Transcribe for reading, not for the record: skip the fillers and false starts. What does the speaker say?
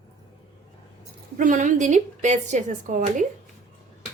ఇప్పుడు మనం దీన్ని పేస్ట్ చేసేసుకోవాలి.